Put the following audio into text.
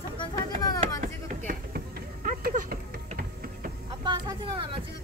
잠깐 사진 하나만 찍을게. 아, 뜨거. 아빠 사진 하나만 찍을게.